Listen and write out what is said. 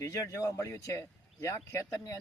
Result જોવા મળ્યું છે. જ્યાં ખેતરની